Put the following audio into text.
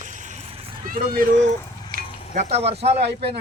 ఇప్పుడు మీరు గత వర్షాలు అయిపోయిన.